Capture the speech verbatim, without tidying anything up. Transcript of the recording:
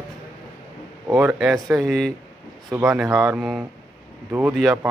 और ऐसे ही सुबह निहार मुँह दूध या।